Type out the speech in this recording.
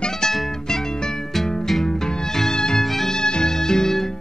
(no speech)